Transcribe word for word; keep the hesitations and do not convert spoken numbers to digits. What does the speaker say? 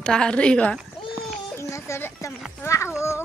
Está arriba. Y nosotros estamos abajo.